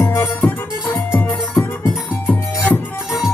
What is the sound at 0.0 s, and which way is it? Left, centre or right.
Music, left.